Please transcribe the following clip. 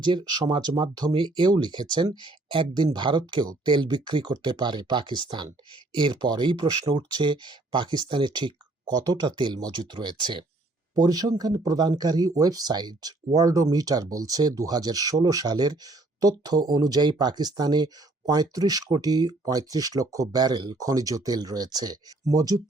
নিজের সমাজ মাধ্যমে এও লিখেছেন, একদিন ভারতকেও তেল বিক্রি করতে পারে পাকিস্তান। এরপরেই প্রশ্ন উঠছে, পাকিস্তানে ঠিক কতটা তেল মজুত রয়েছে? পরিসংখ্যান প্রদানকারী ওয়েবসাইট ওয়ার্ল্ডোমিটার বলছে, 2016 সালের তথ্য অনুযায়ী পাকিস্তানে 35 কোটি 35 লক্ষ ব্যারেল খনিজ তেল রয়েছে। মজুত।